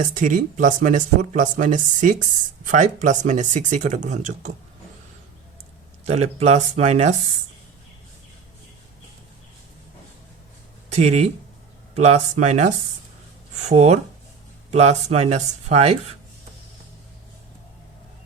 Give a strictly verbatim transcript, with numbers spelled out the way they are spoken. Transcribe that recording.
Three plus minus four plus minus six five plus minus six, এই কটা গ্রহণযোগ্য। তাহলে plus minus three plus minus four plus minus five।